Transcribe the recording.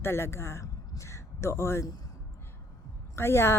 Talaga doon. Kaya